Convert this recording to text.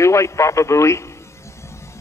You like Baba Booey?